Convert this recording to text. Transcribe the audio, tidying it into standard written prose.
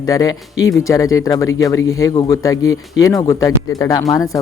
ಈ ವಿಚಾರ ಚೈತ್ರ ಅವರಿಗೆ ಹೇಗೋ ಗೊತ್ತಾಗಿ ಏನೋ ಗೊತ್ತಾಗಿದೆ ತಡ ಮಾನಸ.